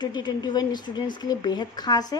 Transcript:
2021 students के लिए बेहद खास है।